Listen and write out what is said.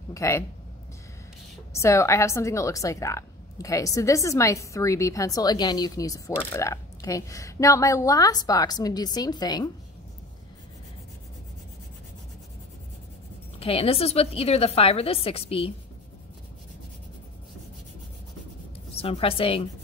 Okay, so I have something that looks like that. Okay, so this is my 3B pencil. Again, you can use a 4 for that. Okay, now my last box, I'm gonna do the same thing. Okay, and this is with either the 5 or the 6B. So I'm pressing